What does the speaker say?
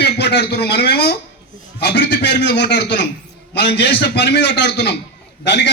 పోటాడుతున్నాం, మనమేమో అభివృద్ధి పేరు మీద పోటాడుతున్నాం, మనం చేసిన పని మీద పోటాడుతున్నాం. దానికి.